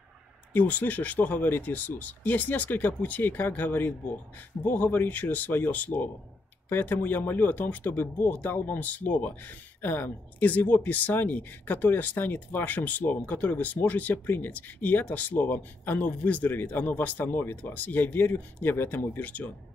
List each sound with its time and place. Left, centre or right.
0.5 s speech: left